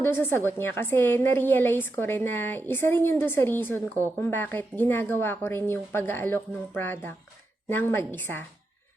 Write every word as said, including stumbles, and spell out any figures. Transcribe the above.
Doon sa sagot niya kasi na-realize ko rin na isa rin yun doon sa reason ko kung bakit ginagawa ko rin yung pag-aalok ng product ng mag-isa.